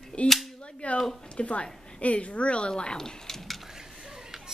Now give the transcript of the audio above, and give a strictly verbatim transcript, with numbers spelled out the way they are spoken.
You let go to fire. It is really loud.